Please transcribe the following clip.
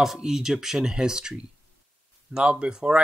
of Egyptian history. Now, before I